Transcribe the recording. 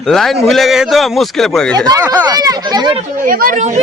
Line ভুলে গেছে তো মুশকিলে পড়ে গেছে। এবার।